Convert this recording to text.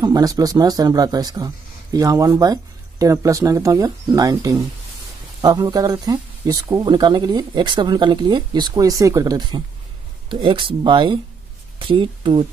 Minus plus minus sign बढ़ा का इसका, यहाँ 1 बाई 10 प्लस 9 कितना हो गया 19। अब हम लोग क्या करते हैं, इसको निकालने के लिए x का वैल्यू निकालने के लिए इसको इससे इक्वल कर देते हैं, तो x by 3 2।